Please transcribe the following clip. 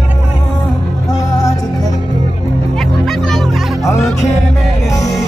आंखें।